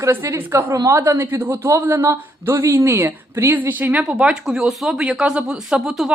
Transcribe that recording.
Красилівська громада не підготовлена до війни. Прізвище, ім'я по батькові особи, яка саботувала.